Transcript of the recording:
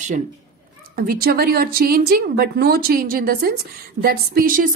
Whichever you are changing, but no change in the sense that species.